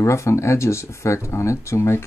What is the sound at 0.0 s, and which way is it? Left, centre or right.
Speech, left.